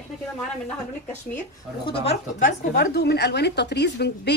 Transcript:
إحنا كده معانا منها لون الكشمير، وخدوا بالكم برده من ألوان التطريز.